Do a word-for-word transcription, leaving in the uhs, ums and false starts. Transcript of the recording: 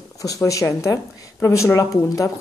fosforescente, proprio solo la punta.